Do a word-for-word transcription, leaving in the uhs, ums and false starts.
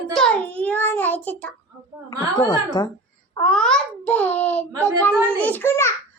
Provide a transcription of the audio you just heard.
అట్లా వస్తా. పెద్ద కన్ను తీసుకున్నా.